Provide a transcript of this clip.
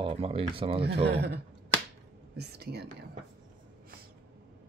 It might be some other tile. This is 10, yeah.